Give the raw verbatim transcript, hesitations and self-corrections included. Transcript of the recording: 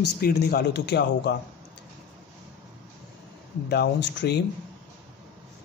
Speed निकालो तो क्या होगा, डाउन स्ट्रीम।